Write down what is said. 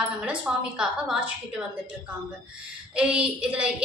ராகங்களை சுவாமிக்காக வாசிக்கிட்டு வந்துட்டு இருக்காங்க. இதில்.